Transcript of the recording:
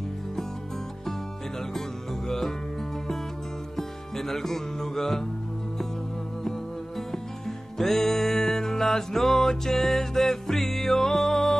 En algún lugar, en algún lugar. En las noches de frío.